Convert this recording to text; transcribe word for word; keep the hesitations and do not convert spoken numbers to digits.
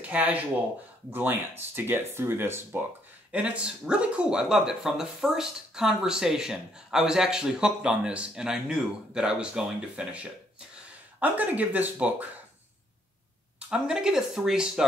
Casual glance to get through this book. And it's really cool. I loved it. From the first conversation, I was actually hooked on this, and I knew that I was going to finish it. I'm gonna give this book, I'm gonna give it three stars.